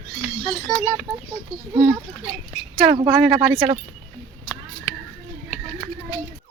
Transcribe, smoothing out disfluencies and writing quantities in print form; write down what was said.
चलो बाहर मेरा बारी, चलो।